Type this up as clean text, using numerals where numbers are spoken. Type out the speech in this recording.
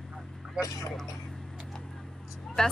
Best.